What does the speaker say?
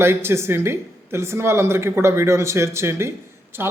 Like చేసేయండి, తెలిసిన వాళ్ళందరికీ కూడా వీడియోను షేర్ చేయండి. చాలా.